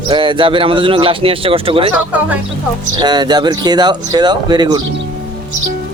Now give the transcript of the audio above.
জাবের আমাদের জন্য গ্লাস নিয়ে আসছে কষ্ট করে। হ্যাঁ জাবের, খেয়ে দাও, খেয়ে দাও, ভেরি গুড।